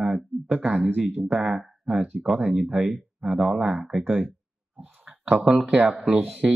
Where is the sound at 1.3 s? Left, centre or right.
Right.